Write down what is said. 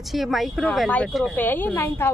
ये micro velvet micro पे है ये। 9।